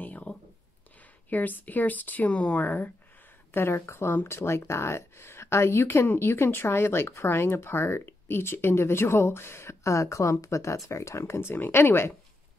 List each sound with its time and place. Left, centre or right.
0.0 s a sound: left
1.3 s speech: left
2.6 s speech: left
3.5 s speech: left
10.9 s speech: left